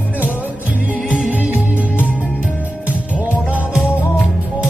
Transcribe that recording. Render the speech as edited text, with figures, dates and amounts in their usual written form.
돌아도.